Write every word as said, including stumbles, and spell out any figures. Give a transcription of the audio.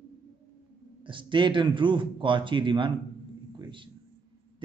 State and prove Cauchy Riemann equation.